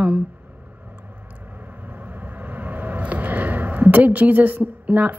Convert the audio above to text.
Did Jesus not